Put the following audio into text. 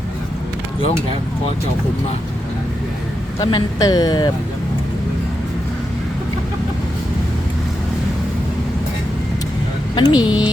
เดี๋ยวของแท้พอเจ้าขมมา กำนันเติบ มันมี